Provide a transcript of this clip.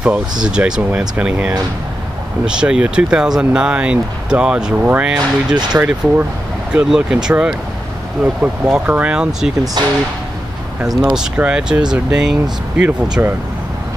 Folks, this is Jason with Lance Cunningham. I'm going to show you a 2009 Dodge Ram we just traded for. Good looking truck. Real quick walk around so you can see. Has no scratches or dings. Beautiful truck.